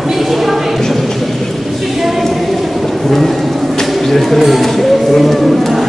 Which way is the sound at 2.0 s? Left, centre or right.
Centre.